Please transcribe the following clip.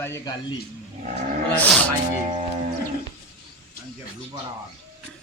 ગાલી. અને જબલું ભરાવાનું.